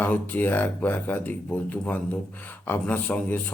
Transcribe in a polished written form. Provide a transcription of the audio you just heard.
হচ্ছে এক বা একাধিক বন্ধু বান্ধব আপনার সঙ্গে।